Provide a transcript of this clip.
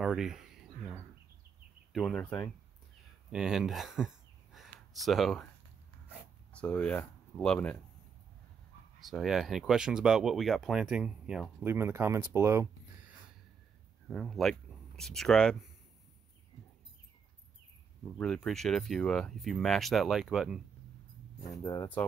Already, you know, doing their thing. And so yeah, loving it. So yeah, any questions about what we got planting, you know, leave them in the comments below. You know, like, subscribe. Really appreciate it if you mash that like button. And that's all.